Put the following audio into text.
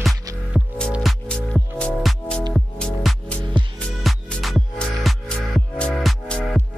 (no speech)